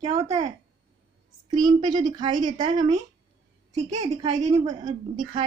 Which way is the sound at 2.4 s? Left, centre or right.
Right.